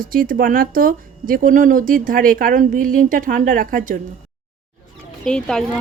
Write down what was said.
মসজিদ বানাতো যে কোনো নদীর ধারে, কারণ বিল্ডিংটা ঠান্ডা রাখার জন্য। এই তাজমহল।